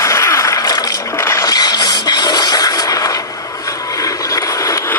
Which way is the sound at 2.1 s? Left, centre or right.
Left.